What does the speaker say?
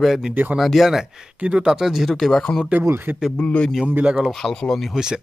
নিৰ্দেশনা দিয়া নাই, কিন্তু তাতে যিহেতু কেইবাখনো টেবুল, সেই টেবুল লৈ নিয়মবিলাক অলপ সাল সলনি হৈছে।